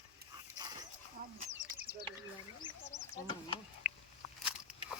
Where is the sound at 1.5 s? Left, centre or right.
Right.